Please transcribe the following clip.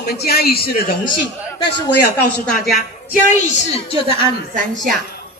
我们嘉义市的荣幸，但是我也要告诉大家，嘉义市就在阿里山下。